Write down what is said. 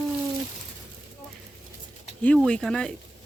Hi wui kanai.